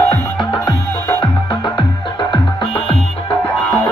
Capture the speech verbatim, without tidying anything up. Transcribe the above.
(no speech)